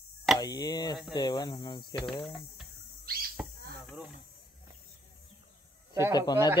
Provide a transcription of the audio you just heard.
Ahí bueno, no sirve. Si te pones